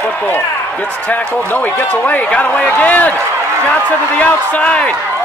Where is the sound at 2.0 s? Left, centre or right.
Left.